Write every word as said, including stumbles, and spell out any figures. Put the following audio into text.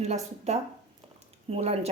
सुद्धा मुलांच्या.